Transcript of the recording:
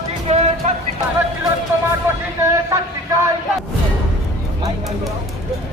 তোমার দোষীকে শাস্তি চাই।